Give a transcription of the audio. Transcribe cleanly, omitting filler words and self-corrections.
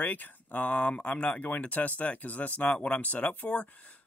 Brake. I'm not going to test that because that's not what I'm set up for.